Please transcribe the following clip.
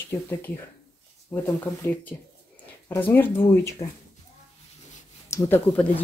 Вот таких в этом комплекте. Размер двоечка. Вот такой.